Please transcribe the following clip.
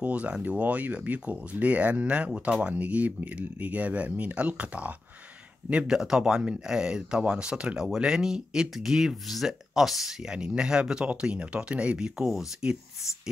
Because عندي why يبقى because لأن، وطبعا نجيب الإجابة من القطعة. نبدأ طبعا من طبعا السطر الأولاني، it gives us يعني إنها بتعطينا إيه؟ Because it's.